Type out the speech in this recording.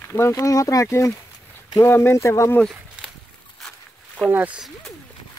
Bueno, entonces nosotros aquí nuevamente vamos con las.